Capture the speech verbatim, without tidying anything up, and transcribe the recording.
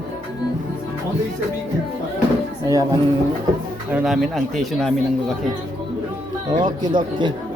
Ayan ang ano namin, ang tissue namin ng lalaki. Okay, okay.